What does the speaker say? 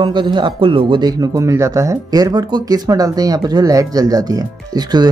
का जो है आपको लोगो देखने को मिल जाता है। एयरबड को केस में डालते हैं, यहाँ पर जो है लाइट जल जाती है। इसको जो